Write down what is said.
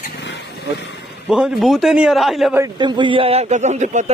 बहुत भूते नहीं आ रहा है भाई टेम्पू यार, कसम से पता।